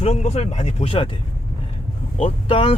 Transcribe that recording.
그런 것을 많이 보셔야 돼요. 어떠한